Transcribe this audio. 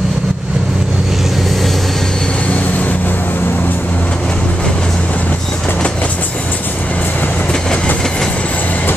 (no speech)